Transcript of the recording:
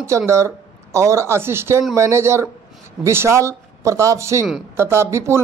चंद्र और assistant manager विशाल प्रताप सिंह तथा विपुल।